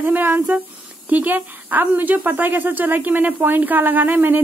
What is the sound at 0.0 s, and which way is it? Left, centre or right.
Speech, right.